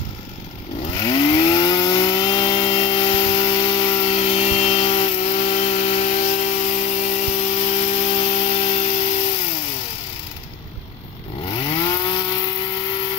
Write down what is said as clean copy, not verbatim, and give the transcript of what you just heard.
(no speech)